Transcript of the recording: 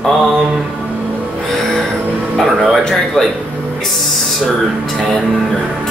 I don't know. I drank like 6 or 10 or